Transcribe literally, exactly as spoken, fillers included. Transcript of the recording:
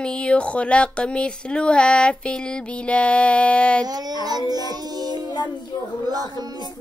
يخلق مثلها في البلاد. التي لم يخلق.